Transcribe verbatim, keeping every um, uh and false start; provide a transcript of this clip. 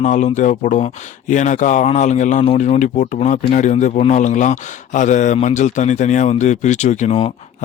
ஆளும் தேவைப்படும். ஏன்னாக்கா ஆணாளுங்க எல்லாம் நோண்டி நோண்டி போட்டு போனால் பின்னாடி வந்து பொண்ணாளுங்கெல்லாம் அதை மஞ்சள் தனித்தனியாக வந்து பிரித்து வைக்கணும்.